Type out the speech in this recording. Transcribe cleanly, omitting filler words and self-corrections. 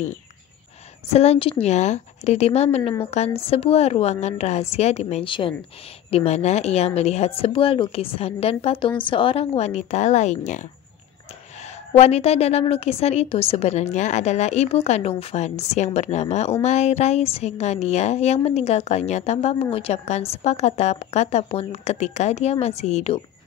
Selanjutnya, Ridhima menemukan sebuah ruangan rahasia di mansion, di mana ia melihat sebuah lukisan dan patung seorang wanita lainnya. Wanita dalam lukisan itu sebenarnya adalah ibu kandung Vansh yang bernama Umay Rai Singhania yang meninggalkannya tanpa mengucapkan sepatah kata pun ketika dia masih hidup.